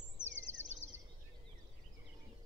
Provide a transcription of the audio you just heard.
(no speech)